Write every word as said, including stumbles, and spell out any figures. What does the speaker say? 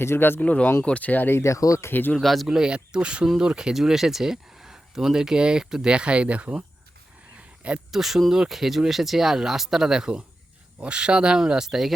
খেজুর গাছগুলো রং করছে। আর এই দেখো খেজুর গাছগুলো এত সুন্দর খেজুর এসেছে, তোমাদেরকে একটু দেখাই। দেখো এত সুন্দর খেজুর এসেছে। আর রাস্তাটা দেখো, অসাধারণ রাস্তা। এখানে।